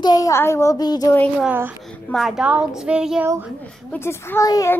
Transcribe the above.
Today I will be doing my dogs video, which is probably